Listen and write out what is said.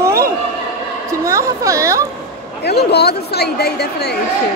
Se não é o Rafael? Eu não gosto de sair daí da frente.